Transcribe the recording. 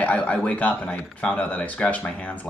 I wake up and I found out that I scratched my hands.